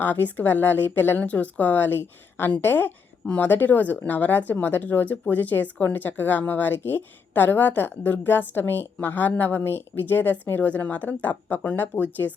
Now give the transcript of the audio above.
ఆఫీస్కి వెళ్ళాలి, పిల్లల్ని చూసుకోవాలి అంటే మొదటి రోజు నవరాత్రి మొదటి రోజు పూజ చేసుకోండి చక్కగా అమ్మవారికి. తరువాత దుర్గాష్టమి, మహానవమి, విజయదశమి రోజున మాత్రం తప్పకుండా పూజ చేసుకోండి.